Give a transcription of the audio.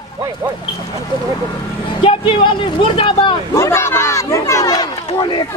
KP ओली मुर्दाबाद, मुर्दाबाद, मुर्दाबाद।